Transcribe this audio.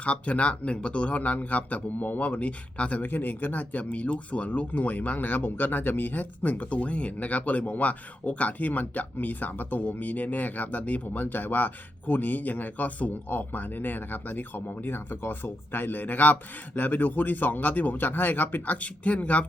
ครับชนะ 1 ประตูเท่านั้นครับแต่ผมมองว่าวันนี้ทางแซมเมเคนเองก็น่าจะมีลูกสวนลูกหน่วยมั้งนะครับผมก็น่าจะมีแค่1ประตูให้เห็นนะครับก็เลยมองว่าโอกาสที่มันจะมี 3 ประตูมีแน่ๆครับด้านนี้ผมมั่นใจว่าคู่นี้ยังไงก็สูงออกมาแน่ๆนะครับด้านนี้ขอมองไปที่ทางสกอร์สูงได้เลยนะครับแล้วไปดูคู่ที่2ครับที่ผมจัดให้ครับเป็นอัคชิเทนครับ